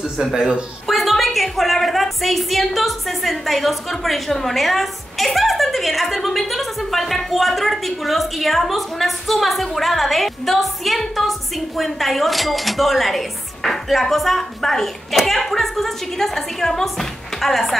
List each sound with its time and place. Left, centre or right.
0.2 s speech: centre
0.8 s a woman's voice: centre